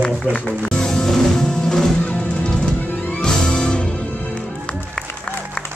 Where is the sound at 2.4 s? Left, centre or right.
Centre.